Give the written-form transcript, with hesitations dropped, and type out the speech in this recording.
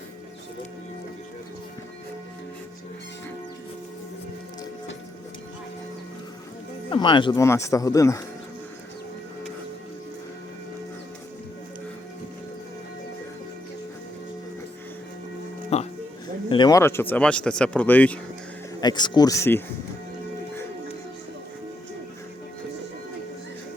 Майже 12 година. А, ліворуч, це бачите, це продають екскурсії.